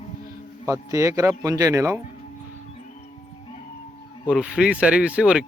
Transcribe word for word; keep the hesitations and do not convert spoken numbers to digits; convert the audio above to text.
பத்து ஏக்கரா புஞ்சை நிலம், ஒரு ஃப்ரீ சர்வீஸு, ஒரு.